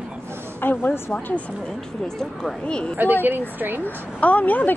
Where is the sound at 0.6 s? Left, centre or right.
Left.